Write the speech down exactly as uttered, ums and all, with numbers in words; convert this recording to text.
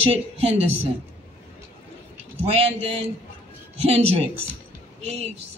Richard Henderson, Brandon Hendricks, Eve.